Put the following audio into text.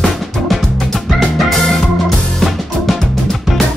(no speech)